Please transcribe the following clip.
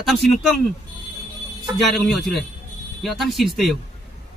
Tang sien nyngkong. Sja da ngam ïoh shuh re. Ïoh tang sien stay.